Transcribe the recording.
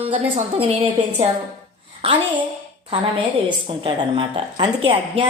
అందరినీ సొంతంగా నేనే పెంచాను అని తన మీద వేసుకుంటాడనమాట. అందుకే అజ్ఞాన.